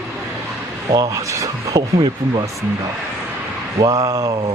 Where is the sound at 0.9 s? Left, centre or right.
Right.